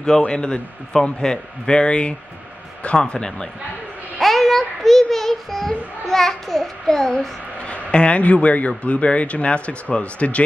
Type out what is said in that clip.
Go into the foam pit very confidently. And the blueberry gymnastics clothes. And you wear your blueberry gymnastics clothes. Did